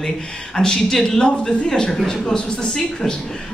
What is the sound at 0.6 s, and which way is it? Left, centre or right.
Speech, centre.